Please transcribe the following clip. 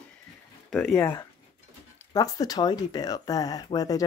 But yeah, that's the tidy bit up there where they